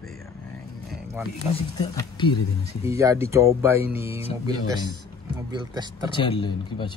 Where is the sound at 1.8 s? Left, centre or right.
Centre.